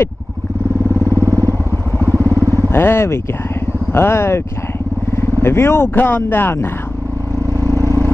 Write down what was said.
There we go. Okay. Have you all calmed down now?